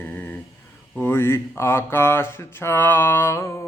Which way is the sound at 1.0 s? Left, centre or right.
Left.